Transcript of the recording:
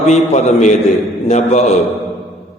അറബി പദമേത്? നബഅ്.